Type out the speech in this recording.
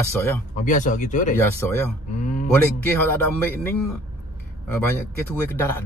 Biaso yo. Oh, biaso gitu deh. Biaso yo. Boleh ke hok tak ado ambik ni, banyok ke tue keda tak